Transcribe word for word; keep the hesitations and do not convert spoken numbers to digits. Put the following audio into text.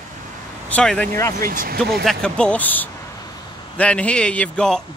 Sorry, than your average double-decker bus. Then here you've got